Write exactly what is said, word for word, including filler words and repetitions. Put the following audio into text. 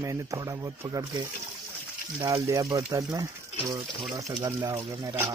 मैंने थोड़ा बहुत पकड़ के डाल दिया बर्तन में, तो थोड़ा सा गंदा हो गया मेरा हाथ।